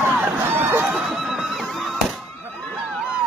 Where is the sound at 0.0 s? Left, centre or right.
Right.